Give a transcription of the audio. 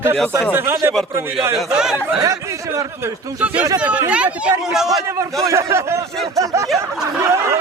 Я сам більше вартую, я знаю. Як більше вартуєш? То вже ти вже тепер нічого не вартуєш.